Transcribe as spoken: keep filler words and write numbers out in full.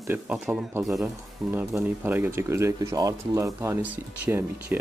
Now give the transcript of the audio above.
Atalım pazara. Bunlardan iyi para gelecek. Özellikle şu artılıların tanesi iki M iki.